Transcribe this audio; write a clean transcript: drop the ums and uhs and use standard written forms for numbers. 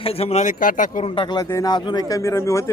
म्हणाले काटा करून टाकला ते अजून कमी रमी होते.